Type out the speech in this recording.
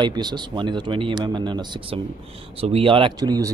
Eyepieces. One is a 20 mm and then a 6 mm. So we are actually using